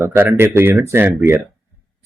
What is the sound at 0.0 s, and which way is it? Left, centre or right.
Speech, right.